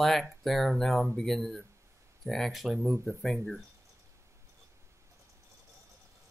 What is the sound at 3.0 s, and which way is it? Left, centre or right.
Speech, centre.